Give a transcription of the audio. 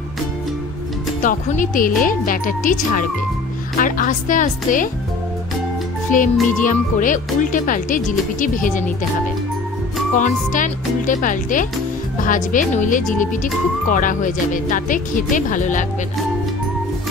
তখনই তেলে ব্যাটারটি ছাড়বে। আর আস্তে আস্তে ফ্লেম মিডিয়াম করে উল্টে পাল্টে জিলিপিটি ভেজে নিতে হবে। কনস্ট্যান্ট উল্টে পাল্টে ভাজবে, নইলে জিলিপিটি খুব কড়া হয়ে যাবে, তাতে খেতে ভালো লাগবে না।